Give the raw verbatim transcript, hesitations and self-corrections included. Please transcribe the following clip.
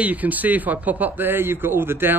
You can see if I pop up there, you've got all the down.